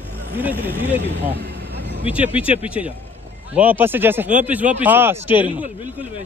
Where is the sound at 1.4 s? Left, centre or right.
Right.